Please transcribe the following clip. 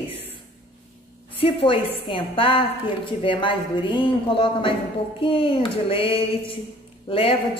Se for esquentar, que ele tiver mais durinho, coloca mais um pouquinho de leite, leva.